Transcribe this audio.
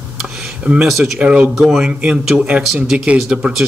Message arrow going into X indicates the